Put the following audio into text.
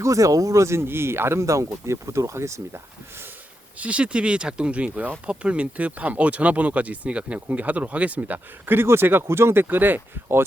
이곳에 어우러진 이 아름다운 곳, 예, 보도록 하겠습니다. CCTV 작동 중이고요. 퍼플민트 팜, 전화번호까지 있으니까 그냥 공개하도록 하겠습니다. 그리고 제가 고정 댓글에